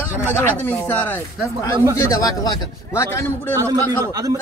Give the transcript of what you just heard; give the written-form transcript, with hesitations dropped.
Magacanta ma saaraay. Mujeeda waa ka ani maku dhehno qabo.